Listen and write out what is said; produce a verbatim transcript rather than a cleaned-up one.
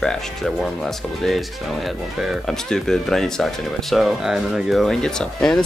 Trash because I wore them the last couple of days because I only had one pair. I'm stupid, but I need socks anyway. So I'm gonna go and get some. And this